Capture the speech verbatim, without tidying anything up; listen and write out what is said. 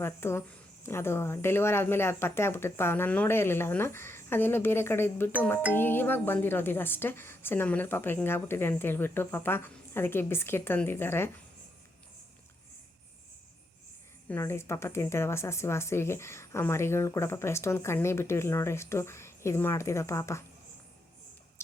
ಇವತ್ತು ಅದು ಡೆಲಿವರಿ ಆದಮೇಲೆ ಅದು ಪತ್ತೆ ಆಗ್ಬಿಟ್ಟಿತ್ತು ಪಾಪ. ನಾನು ನೋಡೇ ಇರಲಿಲ್ಲ ಅದನ್ನು. ಅದೆಲ್ಲೋ ಬೇರೆ ಕಡೆ ಇದ್ಬಿಟ್ಟು ಮತ್ತು ಇವಾಗ ಬಂದಿರೋದು ಇದು ಅಷ್ಟೇ. ಸೊ ನಮ್ಮ ಮನೇಲಿ ಪಾಪ ಹಿಂಗಾಗ್ಬಿಟ್ಟಿದೆ ಅಂತ ಹೇಳ್ಬಿಟ್ಟು ಪಾಪ ಅದಕ್ಕೆ ಬಿಸ್ಕೆಟ್ ತಂದಿದ್ದಾರೆ ನೋಡಿ. ಪಾಪ ತಿಂತಿದೆ ಹೊಸ ಹಸಿವು ಹಸುವಿಗೆ. ಆ ಮರಿಗಳು ಕೂಡ ಪಾಪ ಎಷ್ಟೊಂದು ಕಣ್ಣೇ ಬಿಟ್ಟಿರಲಿ ನೋಡ್ರಿ, ಎಷ್ಟು ಇದು ಮಾಡ್ತಿದ್ದ ಪಾಪ.